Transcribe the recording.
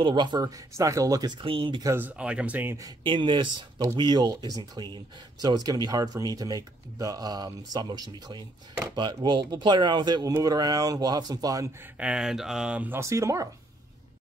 Rougher. It's not going to look as clean because, like I'm saying, in this, the wheel isn't clean. So it's going to be hard for me to make the stop motion be clean. But we'll play around with it. We'll move it around. We'll have some fun. And I'll see you tomorrow.